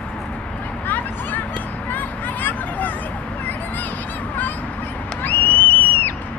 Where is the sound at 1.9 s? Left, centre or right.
Left.